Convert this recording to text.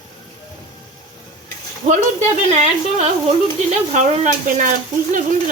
হলুদ দেবে না একদম, হলুদ দিলে ভালো লাগবে না, বুঝলে বন্ধুরা।